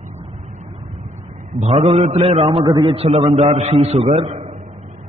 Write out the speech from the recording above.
பாகவதத்திலே ராமகதையை சொல்ல வந்தார் ஸ்ரீ சுகர்.